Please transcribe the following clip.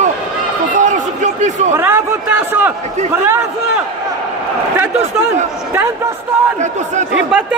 Το βάρος σου πιο πίσω! Μπράβο Τάσο! Μπράβο! Τέντος τον! Τέντος τον! Είπα.